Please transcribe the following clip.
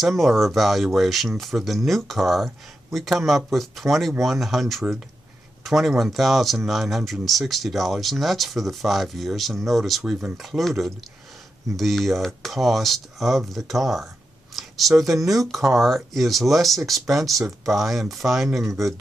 Similar evaluation for the new car, we come up with $21,960, and that's for the 5 years. And notice we've included the cost of the car. So the new car is less expensive by, and finding the